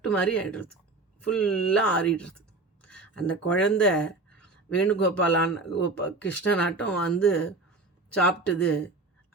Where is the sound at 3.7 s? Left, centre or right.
Centre.